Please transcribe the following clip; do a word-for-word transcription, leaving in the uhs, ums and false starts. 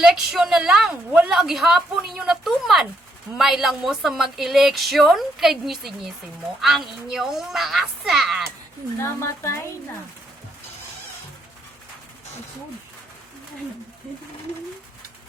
Eleksyon na lang, wala gihapon ninyo natuman. May lang mo sa mag-eleksyon kay ngisi-ngisi mo ang inyong mga sad. Namatay na.